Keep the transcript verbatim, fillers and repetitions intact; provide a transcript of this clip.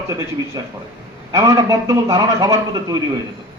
বেশি বিশ্বাস করে, এমন একটা বদ্ধমূল ধারণা সবার মধ্যে তৈরি হয়ে যেত।